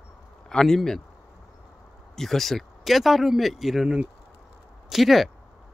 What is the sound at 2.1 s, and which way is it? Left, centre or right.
Speech, centre.